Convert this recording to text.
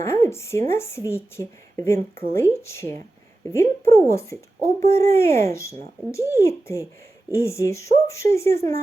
Знають всі на світі. Він кличе, він просить: обережно, діти, і, зійшовши зі